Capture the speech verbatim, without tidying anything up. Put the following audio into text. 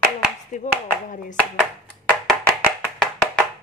ଲମ୍ସ ଥିବ, ବାହାରି ଆସିବ।